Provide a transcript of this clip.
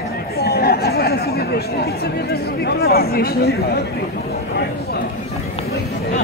Można sobie, wiesz, kupić sobie, sobie kolację zjeść, nie?